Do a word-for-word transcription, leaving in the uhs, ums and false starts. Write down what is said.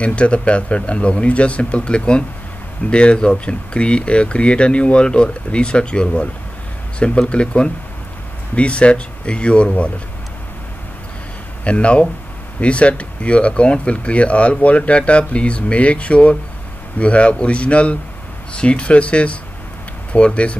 Enter the password and log in. You just simple click on, there is the option cre-, uh, create a new wallet or reset your wallet. Simple click on reset your wallet, and now reset your account will clear all wallet data. Please make sure you have original seed phrases for this.